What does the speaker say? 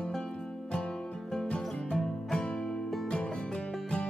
(no speech)